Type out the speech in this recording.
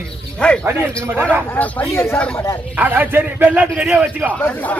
பன்னீர் தின்ன மாட்டாரா? பன்னீர் சாப்பிட மாட்டாரு. சரி, வெள்ளாட்டு கறியா வச்சுக்கோ.